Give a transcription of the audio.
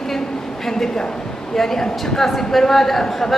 Bikin hindik e. Yanî em çi qasî di ber wa de em xebat.